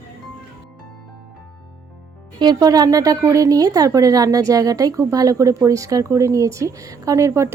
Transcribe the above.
এরপর রান্নাটা করে নিয়ে তারপরে রান্নার জায়গাটাই খুব ভালো করে পরিষ্কার করে নিয়েছি, কারণ এরপর তো